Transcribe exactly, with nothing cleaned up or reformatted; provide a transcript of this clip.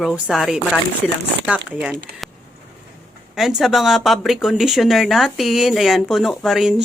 Grocery. Marami silang stock. Ayan. And sa mga fabric conditioner natin, ayan, puno pa rin.